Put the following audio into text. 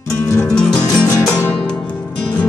(no speech)